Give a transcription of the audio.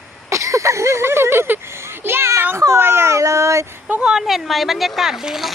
นี่น้องกลัวใหญ่เลย ทุกคนเห็นไหมบรรยากาศดี